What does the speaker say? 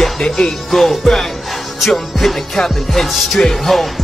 Get the 8 go. Bang. Jump in the cab and head straight home.